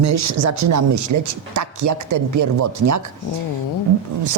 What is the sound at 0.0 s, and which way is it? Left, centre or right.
Speech, right.